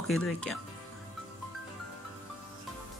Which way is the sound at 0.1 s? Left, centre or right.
Centre.